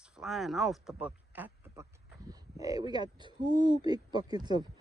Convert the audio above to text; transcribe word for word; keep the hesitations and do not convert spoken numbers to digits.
Flying off the bucket, at the bucket. Hey, we got two big buckets of